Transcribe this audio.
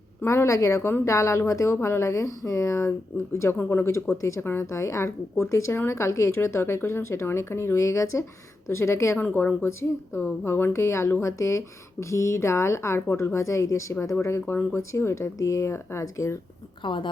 ভালো লাগে এরকম ডাল আলু ভাতেও ভালো লাগে, যখন কোনো কিছু করতে ইচ্ছা করে না তাই। আর করতে ইচ্ছা না মানে কালকে এঁচোড়ের তরকারি করেছিলাম, সেটা অনেকখানি রয়ে গেছে, তো সেটাকে এখন গরম করছি। তো ভগবানকে এই আলু ভাতে ঘি, ডাল আর পটল ভাজা এই দিয়ে সেবা দেবো, ওটাকে গরম করছি, ওইটা দিয়ে আজকের খাওয়া দাওয়া।